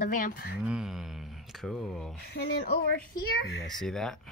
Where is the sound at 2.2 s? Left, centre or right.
Left.